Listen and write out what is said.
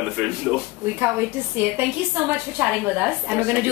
The film though. We can't wait to see it. Thank you so much for chatting with us. And we're going to do